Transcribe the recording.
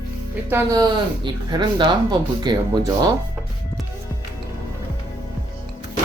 일단은 이 베란다 한번 볼게요. 먼저.